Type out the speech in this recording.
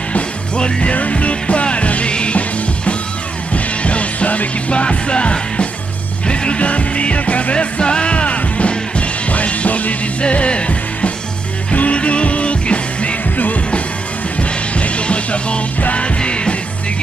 Olhando para mim, não sabe o que passa dentro da minha cabeça, mas vou lhe dizer tudo o que sinto. Tenho muita vontade de seguir.